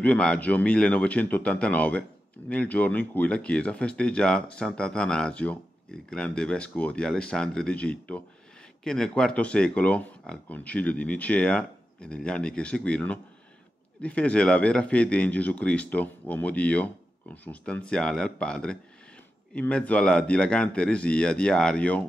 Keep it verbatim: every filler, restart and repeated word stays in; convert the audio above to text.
due maggio millenovecentottantanove, nel giorno in cui la Chiesa festeggia Sant'Atanasio, il grande vescovo di Alessandria d'Egitto, che nel quarto secolo, al Concilio di Nicea e negli anni che seguirono, difese la vera fede in Gesù Cristo, uomo Dio, consustanziale al Padre, in mezzo alla dilagante eresia di Ario.